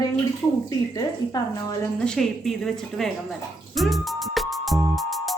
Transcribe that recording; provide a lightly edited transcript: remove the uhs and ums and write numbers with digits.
കൂടി കൂട്ടിയിട്ട് ഈ പറഞ്ഞ പോലെ ഒന്ന് ഷേപ്പ് ചെയ്ത് വെച്ചിട്ട് വേഗം വരാം.